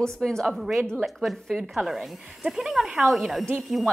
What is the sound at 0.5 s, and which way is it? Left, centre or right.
Speech, centre.